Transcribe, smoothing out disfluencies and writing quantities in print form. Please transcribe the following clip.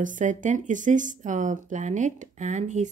Saturn is his planet, and he